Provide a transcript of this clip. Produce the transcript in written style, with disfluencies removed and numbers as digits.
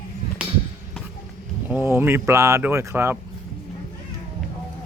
โอ้ มีปลาด้วยครับ